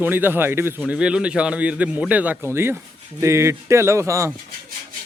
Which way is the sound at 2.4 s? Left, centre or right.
Right.